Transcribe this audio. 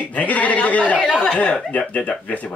Kejap, kejap, kejap, kejap. Kejap, kejap, kejap. Biasa.